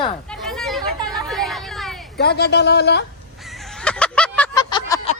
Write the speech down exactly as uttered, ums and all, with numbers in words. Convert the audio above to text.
का कटाला आला?